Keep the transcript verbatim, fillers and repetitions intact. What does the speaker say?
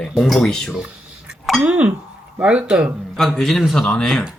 공복 이슈로. 음, 맛있어요. 약간 돼지 냄새가 나네.